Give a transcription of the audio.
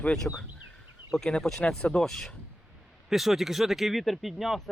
Вичок, поки не почнеться дощ. Ти що, тільки що такий вітер піднявся?